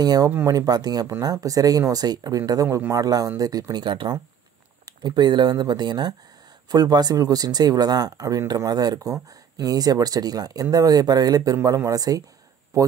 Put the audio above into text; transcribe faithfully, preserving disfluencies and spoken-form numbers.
நீங்கள் ஓப்பன் பண்ணி பார்த்தீங்க அப்படின்னா இப்போ சிறகின் ஓசை அப்படின்றத உங்களுக்கு மாடலாக வந்து கிளிக் பண்ணி காட்டுறோம். இப்போ இதில் வந்து பார்த்தீங்கன்னா ஃபுல் பாசிபிள் கொஸ்டின்ஸே இவ்வளோ தான் அப்படின்ற மாதிரி தான் இருக்கும். நீங்கள் ஈஸியாக படிச்சு அடிக்கலாம். எந்த வகை பறவைகளை பெரும்பாலும் வலசை